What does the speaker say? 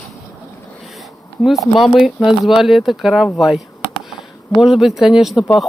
Мы с мамой назвали это каравай. Может быть, конечно, похоже.